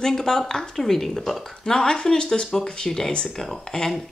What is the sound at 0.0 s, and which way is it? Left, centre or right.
Speech, centre.